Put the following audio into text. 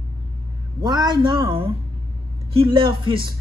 Why now he left his